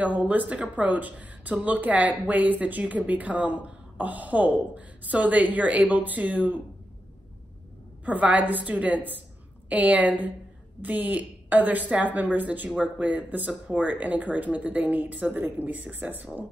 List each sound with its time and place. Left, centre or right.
0.0 s speech: right
8.0 s speech: right